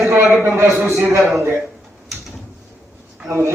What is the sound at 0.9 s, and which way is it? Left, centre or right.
Speech, right.